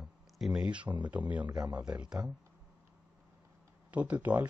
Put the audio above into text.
είναι ίσον με το μείον γ δ, τότε το α